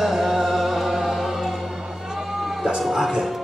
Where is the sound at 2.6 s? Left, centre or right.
Centre.